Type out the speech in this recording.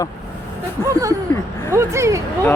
내 거는 뭐지? 뭐.